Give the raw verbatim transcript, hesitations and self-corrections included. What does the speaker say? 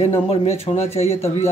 ये number match होना चाहिए तभी।